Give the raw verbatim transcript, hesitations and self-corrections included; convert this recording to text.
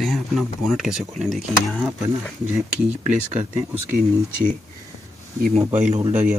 हैं अपना बोनट कैसे खोलें। देखिए यहाँ पर ना जो की प्लेस करते हैं उसके नीचे ये मोबाइल होल्डर या।